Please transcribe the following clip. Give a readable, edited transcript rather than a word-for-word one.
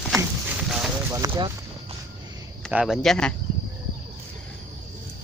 Rồi bệnh chết. Rồi bệnh chết hả?